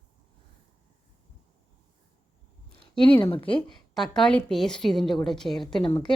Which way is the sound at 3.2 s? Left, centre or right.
Left.